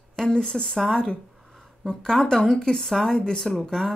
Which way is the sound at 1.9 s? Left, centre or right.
Left.